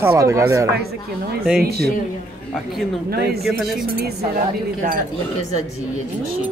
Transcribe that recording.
Salada, galera. Aqui não existe. Thank you. Aqui não tem o que, Vanessa? Miserabilidade. E a quesadilla de.